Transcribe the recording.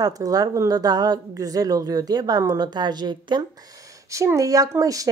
Tatlılar bunda daha güzel oluyor diye ben bunu tercih ettim. Şimdi yakma işlemi.